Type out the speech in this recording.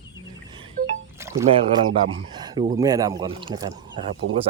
คุณแม่กำลังดำดูคุณแม่ดำก่อนนะครับผมก็